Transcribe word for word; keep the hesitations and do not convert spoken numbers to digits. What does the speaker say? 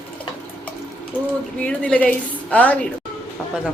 ഓ, വീഴുന്നില്ല guys. ആ, വീഴും. അപ്പോൾ.